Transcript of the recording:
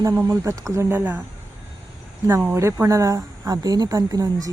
ನಮ್ಮ ಮುಲ್ಪ ಕುಲ್ಲುಂಡಲ ನಮ ಒಡೆ ಪೋಂಡಲ ಆ ಬೇನೆ ಪನ್ಪಿನ ಒಂಜಿ.